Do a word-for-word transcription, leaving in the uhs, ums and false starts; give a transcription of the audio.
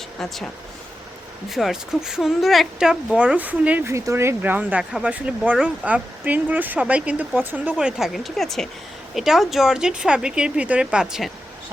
আচ্ছা ভিউয়ার্স, খুব সুন্দর একটা বড় ফুলের ভিতরে গ্রাউন্ড দেখাবো। আসলে বড় প্রিন্টগুলো সবাই কিন্তু পছন্দ করে থাকেন, ঠিক আছে? এটাও জর্জেট ফ্যাব্রিকের ভিতরে পাচ্ছেন।